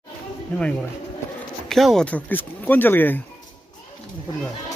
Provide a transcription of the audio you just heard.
निमाई। क्या हुआ था? किस कौन जल गया है? परिवार।